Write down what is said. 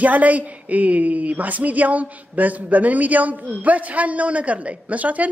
ላይ፣ mass media ውም በምን ሚዲያውም በቻልነው ነገር ላይ መስራት።